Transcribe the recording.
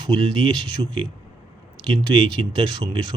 ফুল দিয়ে শিশুকে। কিন্তু এই চিন্তার সঙ্গে সঙ্গে।